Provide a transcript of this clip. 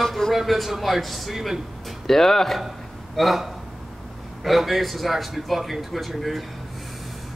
Up the remnants of my semen. Yeah. My face is actually fucking twitching, dude.